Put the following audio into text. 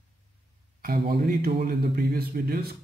I've already told in the previous videos,